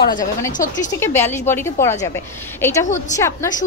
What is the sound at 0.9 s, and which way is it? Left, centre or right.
A woman's voice, centre.